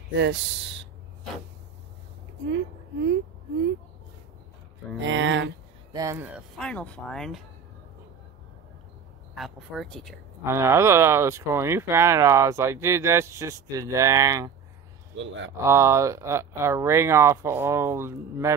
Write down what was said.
This. And then the final find, apple for a teacher. I know, I thought that was cool. When you found it, I was like, dude, that's just a dang little apple. A ring off old metal.